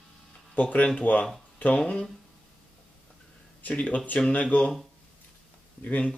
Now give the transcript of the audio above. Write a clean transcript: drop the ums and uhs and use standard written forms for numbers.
Pokrętła tone, czyli od ciemnego dźwięku.